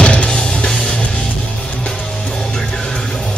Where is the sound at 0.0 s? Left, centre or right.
Left.